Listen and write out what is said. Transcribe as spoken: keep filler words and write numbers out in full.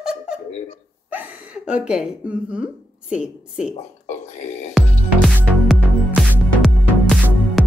Ok, Ok, ujú. Sí, sí. Ok.